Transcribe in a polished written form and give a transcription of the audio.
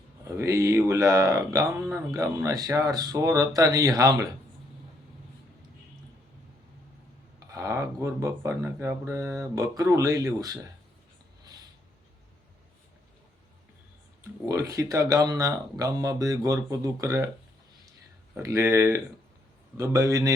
હવે એ ઓલા ગામના ને ગામના ચાર સોર હતા ને એ સાંભળે. આ ગોર બાપાને કે આપણે બકરું લઈ લેવું છે. ઓળખીતા ગામના ગામમાં બધી ગોરપદું કરે એટલે દબાવીને.